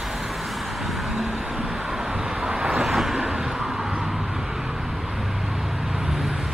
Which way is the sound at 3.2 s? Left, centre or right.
Centre.